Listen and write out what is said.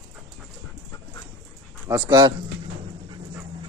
Oscar.